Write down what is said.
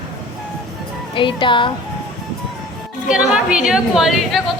এইটা। আজকের আমার ভিডিও কোয়ালিটিটা কত।